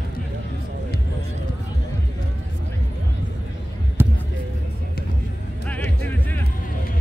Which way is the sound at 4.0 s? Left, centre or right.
Centre.